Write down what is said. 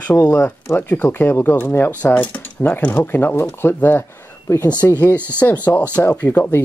Actual electrical cable goes on the outside, and that can hook in that little clip there. But you can see here it's the same sort of setup. You've got these